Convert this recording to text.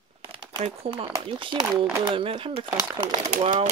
달콤한 맛. 65g에 340칼로리. 와우.